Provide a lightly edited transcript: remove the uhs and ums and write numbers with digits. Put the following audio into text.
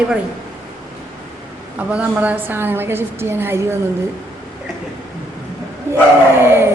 പറയും. അപ്പോൾ നമ്മുടെ സാധനങ്ങളൊക്കെ ഷിഫ്റ്റ് ചെയ്യാൻ ഹരി വന്നത്.